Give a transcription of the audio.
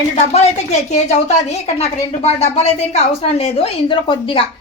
2 డబ్బాలు అయితే కేజీ అవుతుంది. ఇక్కడ నాకు 2 డబ్బాలు అయితే ఇంకా అవసరం లేదు. ఇందులో కొద్దిగా